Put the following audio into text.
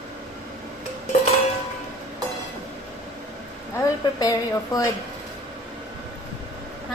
I will prepare your food.